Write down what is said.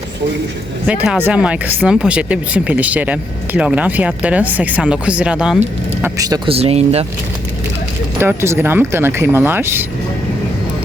Ve Taze markasının poşetli bütün piliçleri. Kilogram fiyatları 89 liradan 69 liraya indi. 400 gramlık dana kıymalar.